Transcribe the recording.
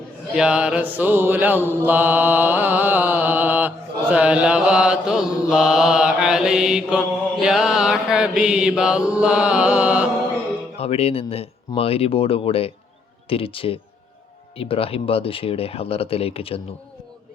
യാ റസൂലല്ലാഹ് സലവാത്തുല്ലാഹ് അലൈക്കും യാ ഹബീബല്ലാഹ്. അവിടെ നിന്ന് മഗ്രിബോടുകൂടെ തിരിച്ച് ഇബ്രാഹിം ബാദുഷയുടെ ഹളറത്തിലേക്ക് ചെന്നു.